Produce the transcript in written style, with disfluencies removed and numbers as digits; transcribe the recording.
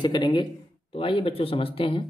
करेंगे। तो आइए बच्चों समझते हैं।